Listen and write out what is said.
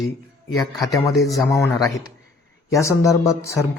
या खात्यामध्ये जमा होणार आहेत. या संदर्भात.